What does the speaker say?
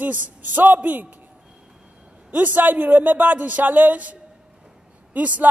Is so big. Each time you remember the challenge, it's like.